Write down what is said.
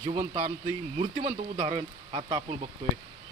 जिवंत आणि मूर्तिमंत उदाहरण आता आपण बघतोय.